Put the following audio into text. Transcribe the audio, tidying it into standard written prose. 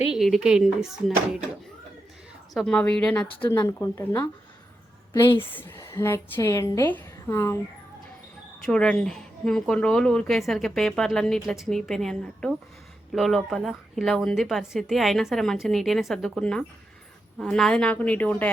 ఈడికే ఎండిస్తున్న video. So మా video నచ్చుతుంది అనుకుంటున్నా, ప్లీజ్ లైక్ చేయండి. చూడండి, మేము కొన్ని రోజులు ఊరికేసరికి పేపర్లన్నీ ఇట్లా చినిగిపోయినాయి అన్నట్టు లోపల ఇలా ఉంది పరిస్థితి. అయినా సరే మంచిగా నీట్గానే సర్దుకున్నా. నాది నాకు నీట్గా ఉంటాయి.